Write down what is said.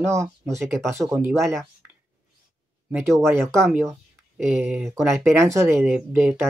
No sé qué pasó con Dybala. Metió varios cambios, con la esperanza de